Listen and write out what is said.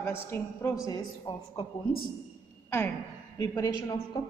Harvesting process of cocoons and preparation of cocoons.